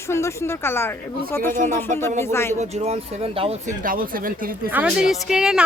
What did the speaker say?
সুন্দর সুন্দর কালার এবং কত সুন্দর সুন্দর ডিজাইন। 017667732। আমাদের স্ক্রিনে।